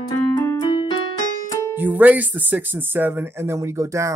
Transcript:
You raise the 6 and 7, and then when you go down,